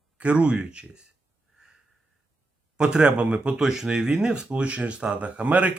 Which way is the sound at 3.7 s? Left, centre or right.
Centre.